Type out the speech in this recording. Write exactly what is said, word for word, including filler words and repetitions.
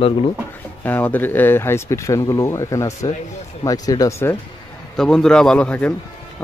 গুলো আমাদের high speed ফ্যানগুলো এখানে আছে, মাইক সেট আছে। তো বন্ধুরা ভালো থাকেন।